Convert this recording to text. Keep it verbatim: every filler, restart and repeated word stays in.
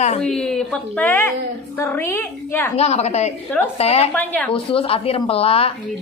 Wih, pete, teri, ya. Enggak, enggak pakai teri. pete, Terus kacang panjang. Usus, ati, rempela.